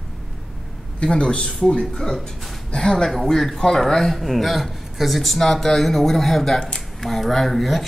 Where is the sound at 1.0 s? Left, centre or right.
Left.